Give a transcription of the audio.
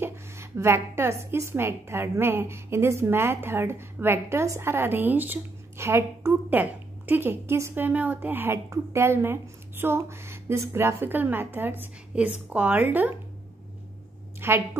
Vectors, इस method में, in this method vectors are arranged head to tail. ठीक है, किस वे में होते हैं? Head to tell में। So this graphical methods is called head to